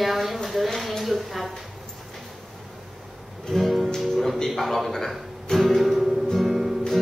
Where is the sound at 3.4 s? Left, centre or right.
Centre.